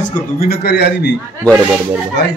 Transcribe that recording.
करतो विनकरी आधी मी. बरं बरं बरं.